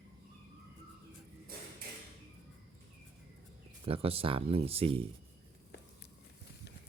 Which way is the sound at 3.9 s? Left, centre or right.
Right.